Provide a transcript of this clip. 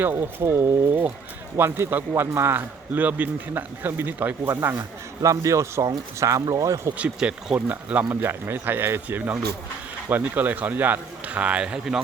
โอ้โห วันที่ต่อยกวนมาเรือบินที่นั่นเครื่องบินที่ต่อยกวนนั่งอะลำเดียว2 367 คนอะลำมันใหญ่ไหมไทยแอร์เอเชียพี่น้องดู วันนี้ก็เลยขออนุญาตถ่ายให้พี่น้อง